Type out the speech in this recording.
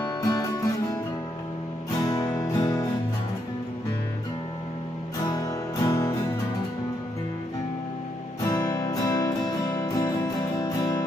(no speech)